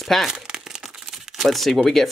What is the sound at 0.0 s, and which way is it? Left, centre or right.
Speech, centre.